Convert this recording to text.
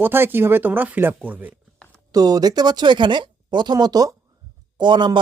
কোথায় কিভাবে তোমরা ফিল আপ করবে। তো দেখতে পাচ্ছ এখানে প্রথমত ক নাম্বার।